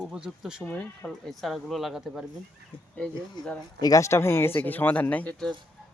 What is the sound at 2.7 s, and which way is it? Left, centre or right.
Speech, left.